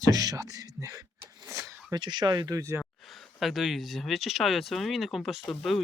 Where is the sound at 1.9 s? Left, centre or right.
Right.